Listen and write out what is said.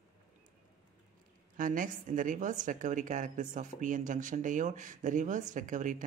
And next, in the reverse recovery characteristics of PN junction diode, the reverse recovery